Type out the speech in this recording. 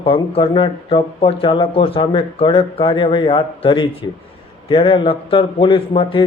ભંગ કરનાર ડમ્પર ચાલકો સામે કડક કાર્યવાહી હાથ ધરી છે. ત્યારે લખતર પોલીસમાંથી.